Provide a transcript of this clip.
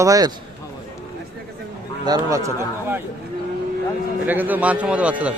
ভাইয়ের দারুণ বাচ্চা তো এটা, কিন্তু মানসম্মত বাচ্চা।